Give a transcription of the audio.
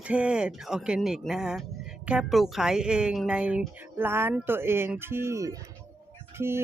เทศออร์แกนิกนะคะแค่ปลูกขายเองในร้านตัวเองที่